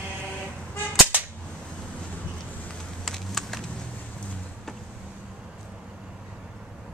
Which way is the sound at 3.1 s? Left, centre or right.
Centre.